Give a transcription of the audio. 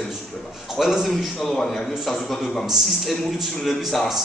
ხელისუფლება. ყველაზე მნიშვნელოვანი არის, რომ საზოგადოებამ სისტემური ცვლილების.